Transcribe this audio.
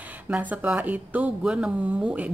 Nah, setelah itu gue nemu ya.